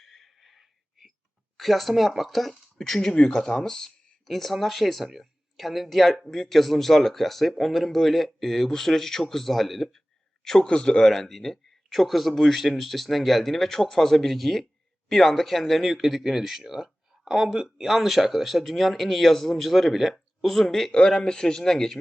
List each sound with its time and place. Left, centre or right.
0.0 s a sound: centre
1.5 s speech: centre
2.7 s speech: centre